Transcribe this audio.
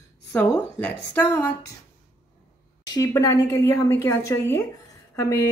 So let's start. Sheep बनाने के लिए हमें क्या चाहिए? हमें